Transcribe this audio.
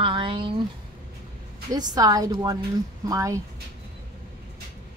This side one, my.